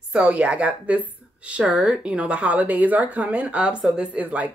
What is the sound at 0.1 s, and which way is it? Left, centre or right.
Speech, centre.